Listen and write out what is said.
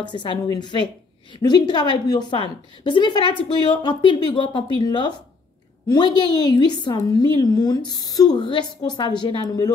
Se sa nou vin fè. Nou vin travay pou yo fan. Mezanmi fanatik mwen yo, anpil big up, anpil love. Mwen genyen 800 000 moun sou reskonsab Jena Numelo.